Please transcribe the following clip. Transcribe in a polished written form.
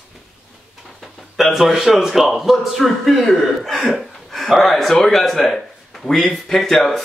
That's what our show's called. Let's drink beer! Alright, so what we got today? We've picked out